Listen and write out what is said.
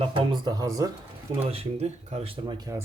Lapamız da hazır. Bunu da şimdi karıştırma kasesi.